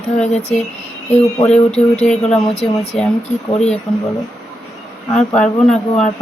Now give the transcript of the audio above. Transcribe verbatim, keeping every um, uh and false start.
হয়ে গেছে এই উপরে উঠে উঠে এগুলো মুছে মুছে। আমি কি করি এখন বলো? আর পারবো না গো, আর।